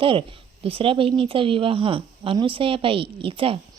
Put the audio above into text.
तर दुसऱ्या बहिणीचा विवाह अनुसयाबाई हिचा.